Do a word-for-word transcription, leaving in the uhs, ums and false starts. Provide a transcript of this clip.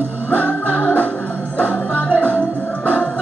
Run, run,